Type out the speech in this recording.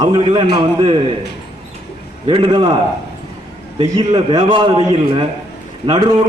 அவங்களுக்கெல்லாம் நான் வந்து வேண்டுதலா, வெயில்ல வேவாத வெயில்ல நடு ரோடு.